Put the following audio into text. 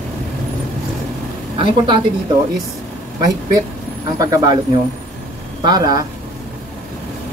Ang importante dito is mahigpit ang pagkabalot nyo para